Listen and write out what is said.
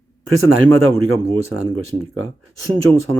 그래서 날마다 우리가 무엇을 하는 것입니까? 순종 선언.